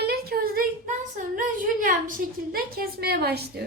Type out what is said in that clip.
Közledikten sonra jülyen bir şekilde kesmeye başlıyorum.